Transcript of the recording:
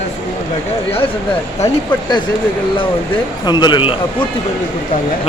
சொல்லுவாங்க, யார் சொன்ன தனிப்பட்ட சேவைகள்லாம் வந்து அல்ஹம்துலில்லாஹ் பூர்த்தி பண்ணி கொடுத்தாங்க.